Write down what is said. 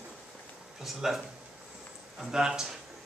plus 11. And that